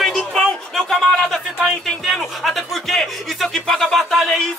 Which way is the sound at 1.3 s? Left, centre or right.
Centre.